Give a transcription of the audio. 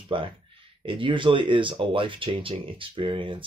Back. It usually is a life-changing experience.